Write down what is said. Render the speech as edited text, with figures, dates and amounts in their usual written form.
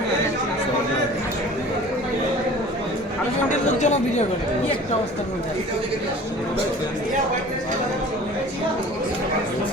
লোকজন ভিডিও করে কি একটা অবস্থার মধ্যে।